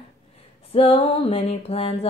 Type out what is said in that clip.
So many plans.